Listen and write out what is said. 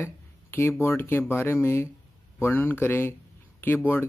Keyboard के बारे में वर्णन करें। कीबोर्ड।